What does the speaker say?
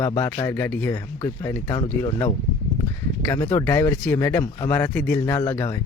આ 12 ટાયર ગાડી છે મુકેશભાઈની 9309. કે અમે તો ડ્રાઈવર છીએ મેડમ, અમારાથી દિલ ના લગાવાય.